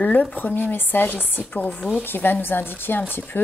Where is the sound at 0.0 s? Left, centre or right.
Left.